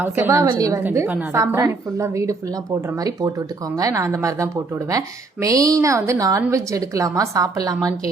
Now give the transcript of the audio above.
செவ்வாவள்ளி வந்து சாம்பிராணி ஃபுல்லாக வீடு ஃபுல்லாக போடுற மாதிரி போட்டு விட்டுக்கோங்க. நான் அந்த மாதிரி தான் போட்டு விடுவேன். மெயினாக வந்து நான்வெஜ் எடுக்கலாமா சாப்பிட்லாமான்னு.